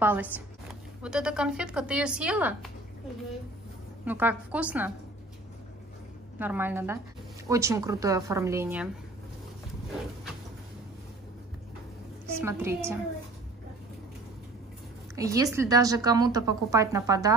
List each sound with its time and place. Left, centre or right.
0.0 s speech: centre
4.0 s speech: centre
6.3 s a woman's voice: centre
12.3 s a woman's voice: centre
15.1 s a woman's voice: centre